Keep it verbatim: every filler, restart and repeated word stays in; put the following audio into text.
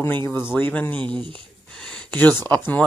Me he was leaving, he, he just up and left.